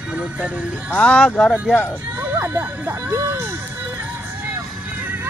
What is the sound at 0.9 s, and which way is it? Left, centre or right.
Speech, centre.